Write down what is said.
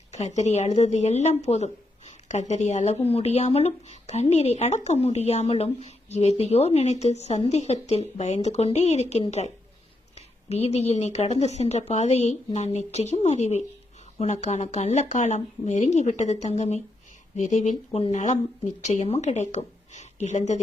கதறி அழுதது எல்லாம் போதும். கதறி அளவு முடியாமலும் கண்ணீரை அடக்க முடியாமலும் எதையோ நினைத்து சந்தேகத்தில் பயந்து கொண்டே இருக்கின்றாய். வீதியில் நீ கடந்து சென்ற பாதையை நான் நிச்சயம் அறிவேன். உனக்கான நல்ல காலம் நெருங்கிவிட்டது தங்கமே. விரைவில் உன் நலம் நிச்சயமும் கிடைக்கும். இழந்தது.